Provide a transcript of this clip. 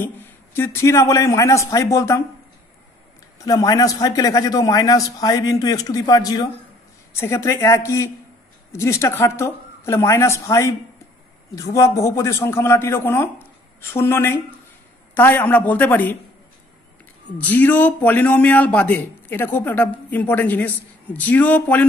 যদি 3 না বলে আমি -5 বলতাম, তাহলে -5কে লেখা যেত -5 into x to the power 0, সেক্ষেত্রে একই জিনিসটা খাটতো। তাহলে -5 ধ্রুবক বহুপদী সংখ্যামালাটিরও কোনো শূন্য নেই। তাই আমরা বলতে পারি জিরো পলিনোমিয়াল বাদে, এটা খুব একটা ইম্পর্টেন্ট জিনিস, জিরো।